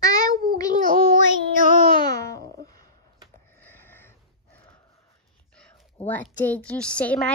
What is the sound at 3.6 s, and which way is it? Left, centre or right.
Sniff, centre.